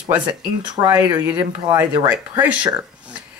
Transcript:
Wasn't inked right or you didn't apply the right pressure.